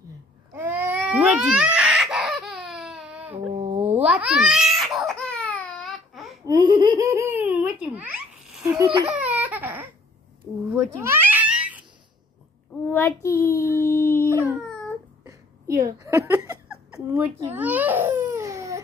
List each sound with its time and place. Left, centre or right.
0.5 s a sound: centre
3.6 s a sound: right
3.9 s babbling: centre
6.4 s giggle: centre
8.7 s speech: centre
9.2 s baby cry: centre
10.7 s babbling: centre
12.8 s speech: centre
15.2 s giggle: centre